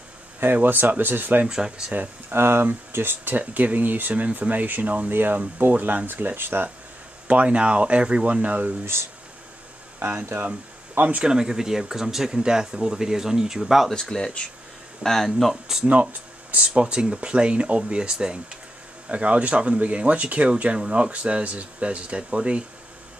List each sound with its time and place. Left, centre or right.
0.7 s speech: right
1.5 s speech: centre
2.3 s speech: right
3.3 s speech: right
5.1 s speech: right
5.7 s speech: right
6.3 s speech: right
7.2 s speech: right
9.9 s speech: right
11.2 s speech: centre
13.8 s speech: centre
15.9 s speech: right
16.8 s speech: right
19.0 s speech: right